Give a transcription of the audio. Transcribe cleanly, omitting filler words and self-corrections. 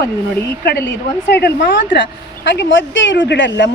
ಬಂದಿದೆ ನೋಡಿ. ಈ ಕಡೆಯಲ್ಲಿ ಒಂದು ಸೈಡಲ್ಲಿ ಮಾತ್ರ, ಹಾಗೆ ಮಧ್ಯೆ ಇರುವ ಗಿಡ ಎಲ್ಲ.